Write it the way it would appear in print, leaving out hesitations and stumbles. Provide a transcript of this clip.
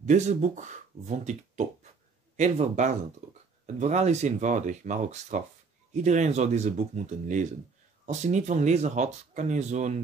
Deze boek vond ik top. Heel verbazend ook. Het verhaal is eenvoudig, maar ook straf. Iedereen zou deze boek moeten lezen. Als je niet van lezen houdt, kan je zo'n